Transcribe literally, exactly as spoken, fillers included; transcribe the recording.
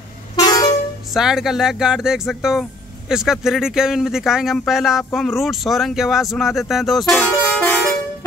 Side का leg guard देख सकते हो। इसका three D cabin भी दिखाएंगे हम। पहले आपको हम रूट हॉर्न की आवाज़ सुना देते हैं दोस्तों।